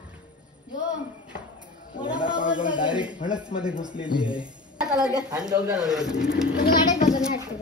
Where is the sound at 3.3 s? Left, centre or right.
Centre.